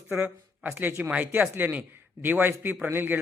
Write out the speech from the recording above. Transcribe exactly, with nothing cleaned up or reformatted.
असल्याची माहिती असल्याने डीवायएसपी प्रणील.